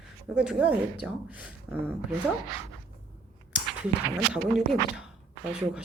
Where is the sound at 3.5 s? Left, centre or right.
Centre.